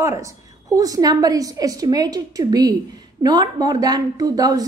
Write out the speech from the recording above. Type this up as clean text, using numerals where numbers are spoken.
Forest, whose number is estimated to be not more than 2,000.